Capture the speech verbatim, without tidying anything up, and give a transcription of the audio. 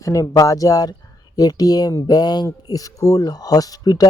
এখানে বাজার, ATM, bank, school, hospital.